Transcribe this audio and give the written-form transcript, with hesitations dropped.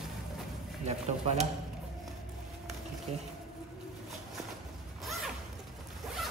Laptop वाला, ठीक है।